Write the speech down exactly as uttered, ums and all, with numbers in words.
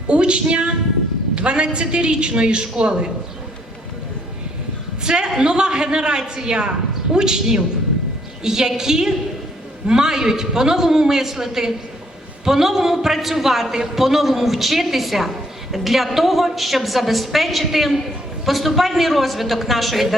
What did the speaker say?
Учня дванадцятирічної школи. Це нова генерація учнів, які мають по-новому мислити, по-новому працювати, по-новому вчитися для того, щоб забезпечити поступальний розвиток нашої держави.